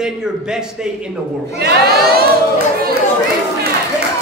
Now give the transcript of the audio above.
Than your best state in the world.